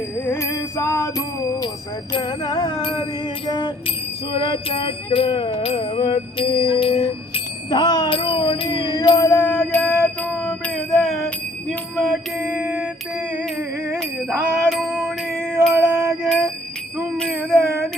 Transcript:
ಸಾಧು ಸಜ್ಜನರಿಗೆ ಸುರಚಕ್ರವರ್ತಿ. ಧಾರುಣಿಯೊಳಗೆ ತುಂಬಿದೆ ನಿಮ್ಮ ಕೀರ್ತಿ, ಧಾರುಣಿಯೊಳಗೆ ತುಂಬಿದೆ.